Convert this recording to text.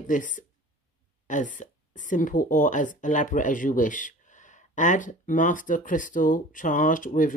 This as simple or as elaborate as you wish. Add master crystal charged with